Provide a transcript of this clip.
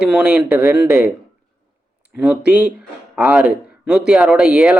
3 into 2 106. 106ஓட 7